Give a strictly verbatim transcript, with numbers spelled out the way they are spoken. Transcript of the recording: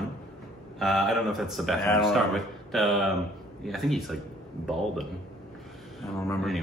Uh, I don't know if that's the best one to Yeah, I don't start with. Um, yeah, I think he's like balding. I don't remember. Anyway.